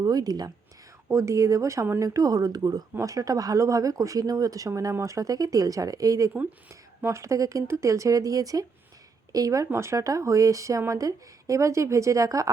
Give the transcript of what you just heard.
গুঁড়োই দিলাম। ও দিয়ে দেবো সামান্য একটু হলুদ গুঁড়ো। মশলাটা ভালোভাবে কষিয়ে নেবো যত সময় না মশলা থেকে তেল ছাড়ে। এই দেখুন, মশলা থেকে কিন্তু তেল ছেড়ে দিয়েছে। এইবার মশলাটা হয়ে এসছে আমাদের। এবার যে ভেজে রাখা